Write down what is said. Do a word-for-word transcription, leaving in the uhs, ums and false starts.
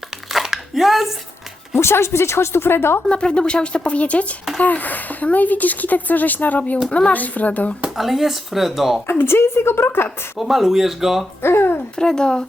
Jest! Musiałeś powiedzieć, chodź tu, Fredo? Naprawdę musiałeś to powiedzieć? Ach, no i widzisz, Kitek, co żeś narobił. No masz, Fredo. Ale jest Fredo. A gdzie jest jego brokat? Pomalujesz go. Fredo.